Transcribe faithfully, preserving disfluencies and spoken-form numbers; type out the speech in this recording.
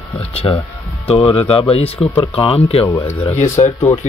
अच्छा, तो रज़ा भाई, इसके ऊपर काम क्या हुआ है ज़रा? ये सर टोटली।